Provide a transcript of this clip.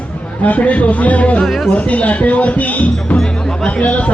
आकडे टोचल्यावर वरती लाटेवरती आपल्याला.